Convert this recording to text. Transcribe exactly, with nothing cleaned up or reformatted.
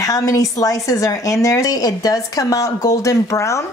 How many slices are in there? It does come out golden brown.